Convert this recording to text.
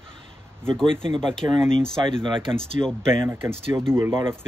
The great thing about carrying on the inside is that I can still bend, I can still do a lot of